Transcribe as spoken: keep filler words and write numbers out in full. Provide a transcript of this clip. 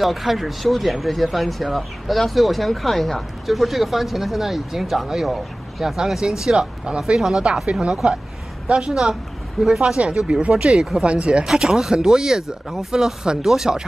要开始修剪这些番茄了。大家随我先看一下，就说这个番茄呢，现在已经长了有两三个星期了，长得非常的大，非常的快。但是呢，你会发现，就比如说这一颗番茄，它长了很多叶子，然后分了很多小叉。